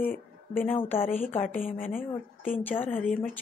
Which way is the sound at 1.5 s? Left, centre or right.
Left.